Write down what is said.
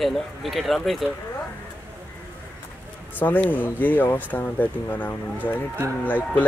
थिएन, विकेट राम्रै थियो। सधैँ यही अवस्थामा ब्याटिङ गर्न आउनुहुन्छ होइन, टिमलाई कसलाई?